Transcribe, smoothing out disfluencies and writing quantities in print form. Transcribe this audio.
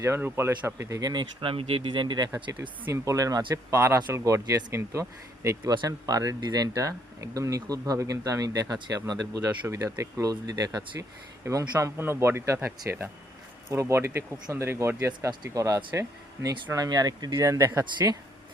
যাবেন রূপালয় শপটি থেকে। নেক্সট আমি যে ডিজাইনটি দেখাচ্ছি, এটা সিম্পলের মাঝে পার আসল গর্জিয়াস কিন্তু দেখতে পাচ্ছেন। পাড়ের ডিজাইনটা একদম নিখুঁতভাবে কিন্তু আমি দেখাচ্ছি আপনাদের বোঝার সুবিধাতে, ক্লোজলি দেখাচ্ছি। এবং সম্পূর্ণ বডিটা থাকছে এটা, পুরো বডিতে খুব সুন্দর এই গর্জিয়াস কাজটি করা আছে। নেক্সট আমি আরেকটি ডিজাইন দেখাচ্ছি।